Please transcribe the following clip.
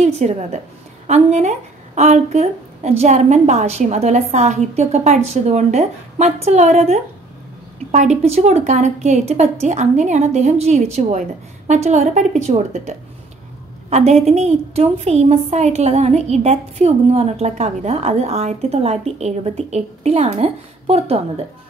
ജീവിച്ചിരുന്നത്. അങ്ങനെ ആൾക്ക് ജർമ്മൻ ഭാഷയും അതുപോലെ സാഹിത്യമൊക്കെ പഠിച്ചതുകൊണ്ട് മറ്റുള്ളവരത് പഠിപ്പിച്ചു കൊടുക്കാനൊക്കെ ആയിട്ട് പറ്റി. അങ്ങനെയാണ് അദ്ദേഹം ജീവിച്ചു പോയത്, മറ്റുള്ളവരെ പഠിപ്പിച്ചു കൊടുത്തിട്ട്. അദ്ദേഹത്തിന്റെ ഏറ്റവും ഫേമസ് ആയിട്ടുള്ളതാണ് ഈ ഡെത്ത് ഫ്യൂഗ് എന്ന് പറഞ്ഞിട്ടുള്ള കവിത. അത് 1978 പുറത്തു വന്നത്.